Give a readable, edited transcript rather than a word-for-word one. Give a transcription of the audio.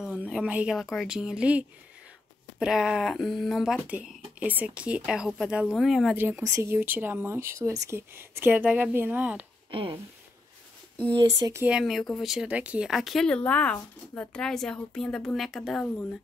Luna. Eu amarrei aquela cordinha ali pra não bater. Esse aqui é a roupa da Luna. Minha madrinha conseguiu tirar a mancha. Esse aqui era da Gabi, não era? É. E esse aqui é meu, que eu vou tirar daqui. Aquele lá, ó, lá atrás, é a roupinha da boneca da Luna.